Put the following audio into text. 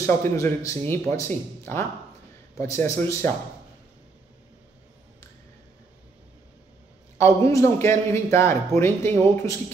Sim, pode sim, tá? Pode ser extrajudicial. Alguns não querem inventário, porém tem outros que